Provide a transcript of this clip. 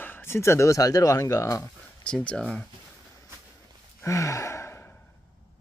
진짜 너가 잘 데려가는가 진짜.